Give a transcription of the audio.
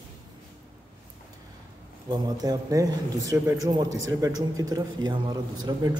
अब हम आते हैं अपने दूसरे बेडरूम और तीसरे बेडरूम की तरफ। ये हमारा दूसरा बेडरूम।